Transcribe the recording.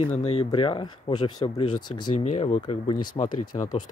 Ноября, уже все ближется к зиме, вы как бы не смотрите на то, что